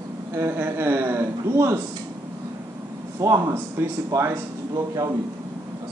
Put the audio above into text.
Duas formas principais de bloquear o item. Tá?